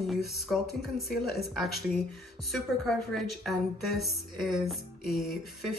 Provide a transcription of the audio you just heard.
Youth Sculpting Concealer is actually super coverage, and this is a